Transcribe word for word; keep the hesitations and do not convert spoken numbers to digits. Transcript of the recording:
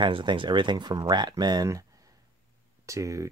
Kinds of things. Everything from Ratmen to